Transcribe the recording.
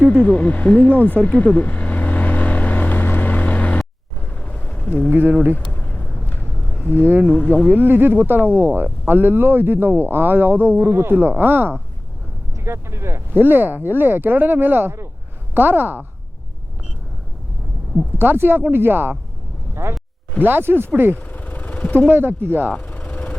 ಇದು ಉಮಿಂಗ್ಲ ಒಂದು ಸರ್ಕ್ಯೂಟ್ ಅದು. ಹೆಂಗಿದೆ ನೋಡಿ. ಏನು ಯಾವ ಎಲ್ಲಿ ಇದ್ದಿದ್ದು ಗೊತ್ತಾ? ನಾವು ಅಲ್ಲೆಲ್ಲೋ ಇದ್ದಿದ್ದು ನಾವು, ಆ ಯಾವುದೋ ಊರು ಗೊತ್ತಿಲ್ಲ. ಹಾಂ, ಎಲ್ಲಿ ಎಲ್ಲಿ? ಕೆಳಗಡೆ ಮೇಲೆ? ಕಾರ? ಕಾರ್ ಸಿಗಾಕೊಂಡಿದ್ಯಾ? ಗ್ಲಾಸ್ ಇಳಿಸ್ಬಿಡಿ, ತುಂಬ ಇದಾಗ್ತಿದ್ಯಾ?